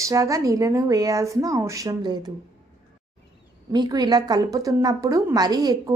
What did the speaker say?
ఎక్స్ట్రాగా నీళ్ళను వేయాల్సిన అవసరం లేదు. మీకు ఇలా కలుపుతున్నప్పుడు మరీ ఎక్కువ.